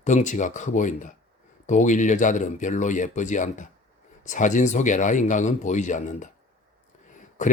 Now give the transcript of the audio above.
덩치가 커 보인다. 독일 여자들은 별로 예쁘지 않다. 사진 속에 라인강은 보이지 않는다.